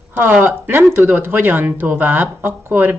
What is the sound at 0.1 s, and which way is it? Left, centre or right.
Speech, right.